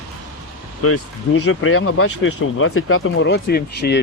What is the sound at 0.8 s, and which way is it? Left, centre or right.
Speech, left.